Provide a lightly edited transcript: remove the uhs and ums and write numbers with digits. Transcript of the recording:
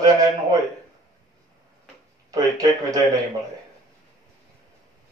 Than n હોય તો એક એક વિધેય નહીં મળે.